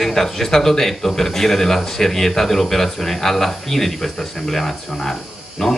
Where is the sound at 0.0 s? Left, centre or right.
Centre.